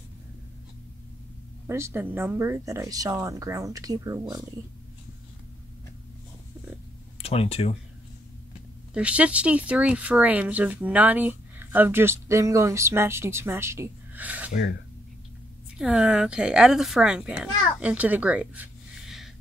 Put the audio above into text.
What is the number that I saw on Groundskeeper Willie? 22. There's 63 frames of just them going smashy smashy. Weird. Okay, out of the frying pan, into the grave.